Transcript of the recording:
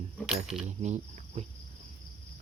แต่สีนี้อุ้ย